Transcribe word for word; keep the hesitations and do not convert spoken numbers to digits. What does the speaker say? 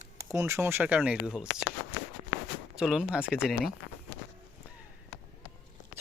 কোন সমস্যার কারণে এগুলো হচ্ছে, চলুন আজকে জেনে নিই।